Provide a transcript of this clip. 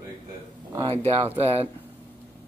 I doubt that.